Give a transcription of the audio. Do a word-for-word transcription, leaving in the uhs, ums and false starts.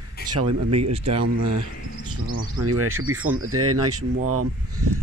Tell him to meet us down there. So anyway, it should be fun today, nice and warm.